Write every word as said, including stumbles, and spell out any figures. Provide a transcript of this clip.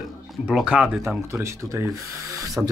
Blokady tam, które się tutaj w